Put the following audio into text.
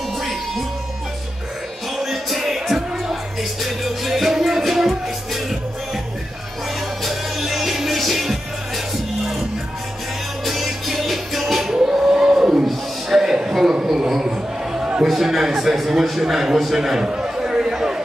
Oh, shit. Hold on, hold on, hold on. What's your name, sexy? What's your name? What's your name?